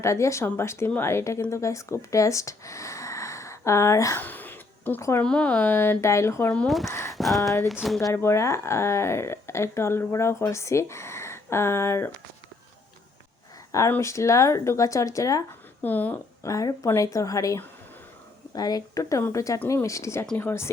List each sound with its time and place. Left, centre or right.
0.0 s speech: left
4.2 s a sound: left
4.9 s speech: left
5.2 s speech: centre; by 7.2 s left
7.2 s speech: centre
8.1 s speech: left
14.0 s speech: left
15.8 s speech: left
16.4 s speech: left
18.5 s speech: left